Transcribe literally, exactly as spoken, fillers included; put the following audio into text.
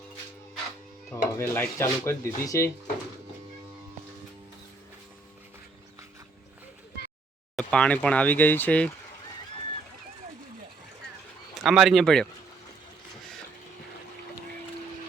તો હવે લાઇટ ચાલુ કરી દીધી છે. પાણી પણ આવી ગયું છે. અમારી અહીંયા પડ્યો.